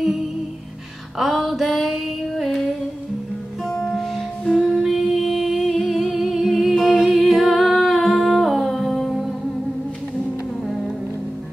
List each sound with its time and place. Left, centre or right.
1.1 s female singing: centre
3.6 s music: centre
4.6 s humming: centre